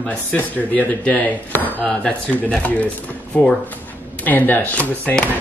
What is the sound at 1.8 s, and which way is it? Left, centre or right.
Speech, centre.